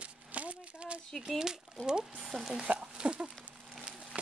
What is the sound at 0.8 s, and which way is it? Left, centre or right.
Speech, right.